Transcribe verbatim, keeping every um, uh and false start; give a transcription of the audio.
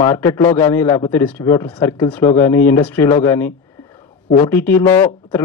మార్కెట్లో కానీ లేకపోతే డిస్ట్రిబ్యూటర్ సర్కిల్స్లో కానీ ఇండస్ట్రీలో కానీ ఓటీటీలో.